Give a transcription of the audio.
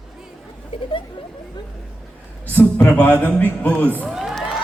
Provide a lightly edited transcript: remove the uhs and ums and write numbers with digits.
Suprabhatham big boss.